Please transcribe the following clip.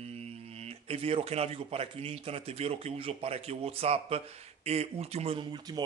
È vero che navigo parecchio in internet, è vero che uso parecchio WhatsApp e ultimo e non ultimo.